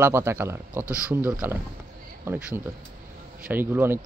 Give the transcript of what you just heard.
পাতা কালার, কত সুন্দর কালার, অনেক সুন্দর শাড়িগুলো, অনেক।